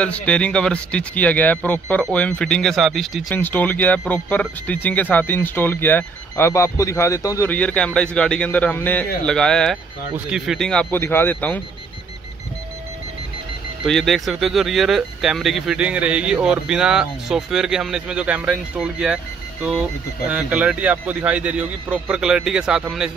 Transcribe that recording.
Steering cover stitch किया गया है, proper OM fitting के साथ ही स्टिच इंस्टॉल किया है, प्रॉपर स्टिचिंग के साथ ही इंस्टॉल किया है। अब आपको दिखा देता हूँ जो रियर कैमरा इस गाड़ी के अंदर हमने लगाया है उसकी फिटिंग आपको दिखा देता हूँ। तो ये देख सकते हो जो रियर कैमरे की फिटिंग रहेगी और बिना सॉफ्टवेयर के हमने इसमें जो कैमरा इंस्टॉल किया है तो क्लैरिटी आपको दिखाई दे रही होगी, प्रॉपर क्लैरिटी के साथ हमने।